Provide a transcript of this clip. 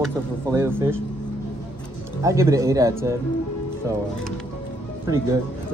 For Filet-O-Fish, I give it an 8 out of 10. So pretty good.